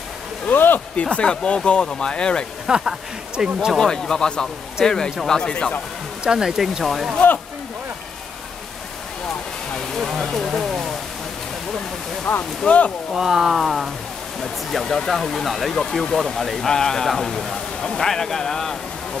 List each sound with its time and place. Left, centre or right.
0.5 s speech: left
1.1 s speech: centre
2.7 s speech: centre
3.7 s speech: centre
5.5 s speech: left
6.2 s speech: centre
9.8 s speech: centre
12.3 s speech: left
13.1 s speech: centre